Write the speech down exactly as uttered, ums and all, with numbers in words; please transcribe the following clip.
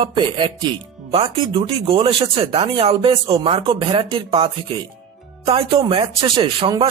একটি। বাকি দুটি গোল এসেছে দানি আলভেস ও মার্কো ভেরাত্তির পা থেকে। তাই তো ম্যাচ শেষে সংবাদ।